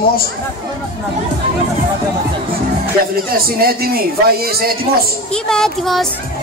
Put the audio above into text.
Οι αθλητές είναι έτοιμοι. Βάιε, είσαι έτοιμος; Είμαι έτοιμος.